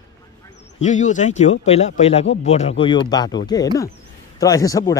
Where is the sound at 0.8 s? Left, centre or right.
Left.